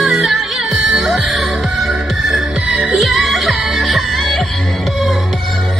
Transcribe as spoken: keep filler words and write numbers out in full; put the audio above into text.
Without you. Yeah.